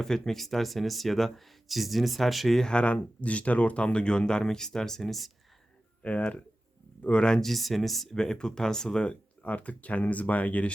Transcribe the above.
Etmek isterseniz ya da çizdiğiniz her şeyi her an dijital ortamda göndermek isterseniz, eğer öğrenciyseniz ve Apple Pencil'ı artık kendinizi bayağı geliştirmişseniz.